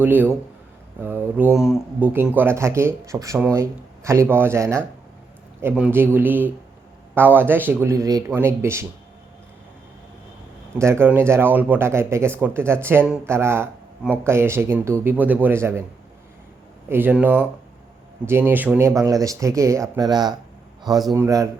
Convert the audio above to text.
সেগুলিও room booking করা থাকে, সব সময় খালি পাওয়া যায় না এবং যেগুলি পাওয়া যায় সেগুলির রেট অনেক বেশি। যার কারণে যারা অল্প টাকায় প্যাকেজ করতে চাচ্ছেন তারা মক্কায় এসে কিন্তু বিপদে পড়ে যাবেন। এই জন্য জেনে শুনে বাংলাদেশ থেকে আপনারা হজ উমরার।